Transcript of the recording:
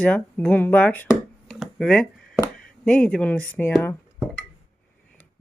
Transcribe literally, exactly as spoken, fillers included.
Bumbar ve neydi bunun ismi ya?